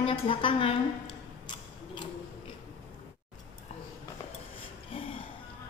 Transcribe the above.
Belakangan.